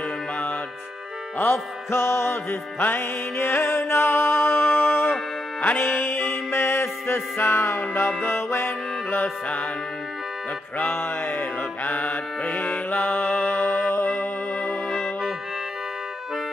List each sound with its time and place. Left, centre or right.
1.4 s music: left
2.8 s music: left
5.6 s music: left
6.5 s music: left
8.3 s music: left
11.0 s mantra: left
11.9 s mantra: left
13.0 s music: left
13.3 s music: left
14.6 s music: centre